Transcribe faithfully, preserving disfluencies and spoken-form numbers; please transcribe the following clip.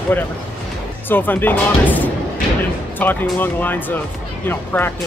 Whatever. So if I'm being honest and talking along the lines of, you know, practice.